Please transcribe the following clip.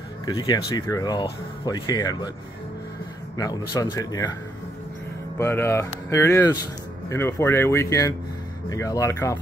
Because you can't see through it at all. Well, you can, but not when the sun's hitting you. But there it is, end of a 4-day weekend, and got a lot of compliments.